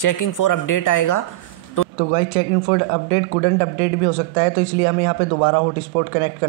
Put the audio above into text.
Checking for update आएगा। तो guys checking for update couldn't update भी हो सकता है, तो इसलिए हमें यहाँ पे दोबारा हॉटस्पॉट कनेक्ट करना।